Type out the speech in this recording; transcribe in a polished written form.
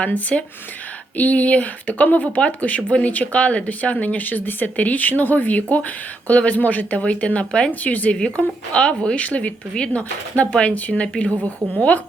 І в такому випадку, щоб ви не чекали досягнення 60-річного віку, коли ви зможете вийти на пенсію за віком, а вийшли відповідно на пенсію на пільгових умовах.